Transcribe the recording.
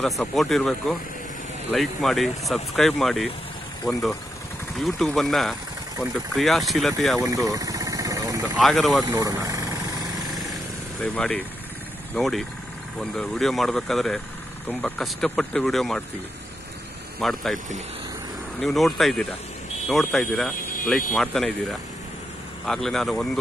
Support ಇರಬೇಕು. Like ಮಾಡಿ, subscribe ಮಾಡಿ. ಒಂದು ಯೂಟ್ಯೂಬನ್ನು ಒಂದು ಕ್ರಿಯಾಶೀಲತೆಯ ಒಂದು ಆಗರವಾಗಿ ನೋಡೋಣ. ದಯಮಾಡಿ ನೋಡಿ. ಒಂದು ವಿಡಿಯೋ ಮಾಡಬೇಕಾದ್ರೆ ತುಂಬ ಕಷ್ಟಪಟ್ಟು ವಿಡಿಯೋ ಮಾಡ್ತಾ ಇರ್ತೀನಿ. ನೀವು ನೋಡ್ತಾ ಇದ್ದೀರಾ, ಲೈಕ್ ಮಾಡ್ತಾನೆ ಇದ್ದೀರಾ. ಆಗಲೇ ನಾನು ಒಂದು.